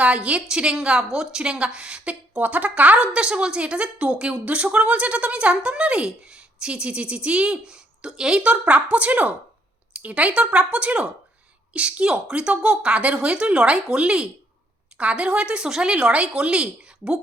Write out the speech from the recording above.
ইয়ে ছিড়েঙ্গা, ও ছিড়েঙ্গা। তো কথাটা কার উদ্দেশ্যে বলছে? এটা যে তোকে উদ্দেশ্য করে বলছে এটা তো আমি জানতাম না রে। ছি ছি ছি ছি ছি। তো এই তোর প্রাপ্য ছিল? এটাই তোর প্রাপ্য ছিল? ইস, কি অকৃতজ্ঞ! কাদের হয়ে তুই লড়াই করলি? কাদের হয়ে তুই সোশ্যালি লড়াই করলি? বুক।